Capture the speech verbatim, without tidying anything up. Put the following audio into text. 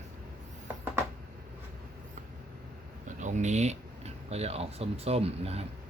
ส่วนองค์นี้ ก็จะออกส้มๆนะครับ